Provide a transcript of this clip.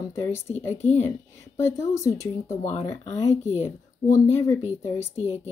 Thirsty again, but those who drink the water I give will never be thirsty again.